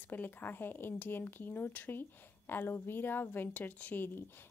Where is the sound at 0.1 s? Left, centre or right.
Left.